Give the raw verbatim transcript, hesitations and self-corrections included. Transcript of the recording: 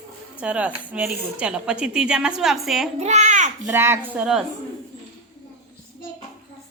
સરસ, very good. ચલો, પછી ત્રીજામાં શું આવશે? દ્રાક્ષ. દ્રાક્ષ, સરસ.